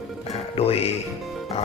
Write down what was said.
นะโดย